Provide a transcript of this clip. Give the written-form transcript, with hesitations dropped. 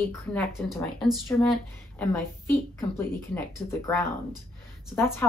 Connect into my instrument and my feet completely connect to the ground. So that's how